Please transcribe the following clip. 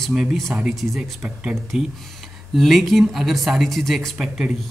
इसमें भी सारी चीज़ें एक्सपेक्टेड थी। लेकिन अगर सारी चीज़ें एक्सपेक्टेड।